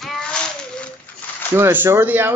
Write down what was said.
You want to show her the owie?